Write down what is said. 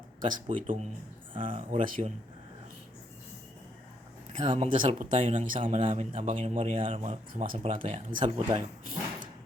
Kas po itong orasyon. Magdasal po tayo ng isang Ama Namin, Abang Ina Maria, sumasampalataya. Magdasal po tayo.